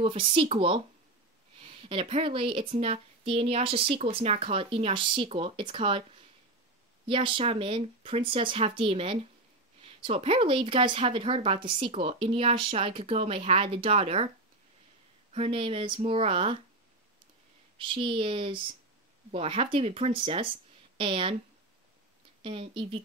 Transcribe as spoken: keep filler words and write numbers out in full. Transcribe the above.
With a sequel. And apparently it's not, the Inuyasha sequel is not called Inuyasha sequel, it's called Yashamin, Princess Half Demon. So apparently, if you guys haven't heard about the sequel, Inuyasha and Kagome had a daughter. Her name is Mora. She is, well, a half demon princess, and, and if you